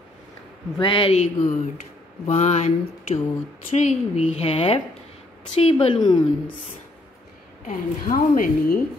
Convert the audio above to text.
Very good. 1, 2, 3. We have 3 balloons. And how many